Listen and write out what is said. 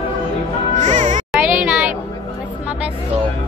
Friday night with my bestie.